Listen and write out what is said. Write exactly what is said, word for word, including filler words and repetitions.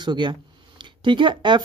हो गया, ठीक है। एफ।